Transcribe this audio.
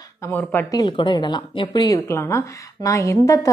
நம்ம ஒரு பட்டியல் கூட இடலாம். எப்படி இருக்கலாம்னா, நான் எந்த